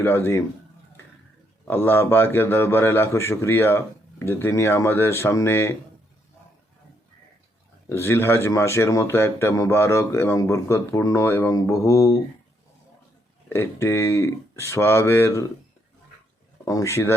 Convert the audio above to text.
আযীম। আল্লাহ পাকের দরবারে লাখো শুকরিয়া যে তিনি আমাদের সামনে জিলহজ মাসের মতো একটা মুবারক এবং বরকতপূর্ণ এবং বহু একটি সওয়াবের অংশীদার।